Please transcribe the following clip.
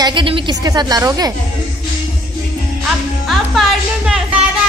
Academy किसके साथ ला रहोगे? अब पार्टनर।